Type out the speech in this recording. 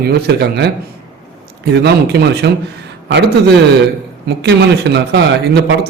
யோசிச்சிருக்காங்க. இதுதான் முக்கியமான விஷயம். அடுத்தது முக்கியமான விஷயம்னாக்கா, இந்த படத்தை.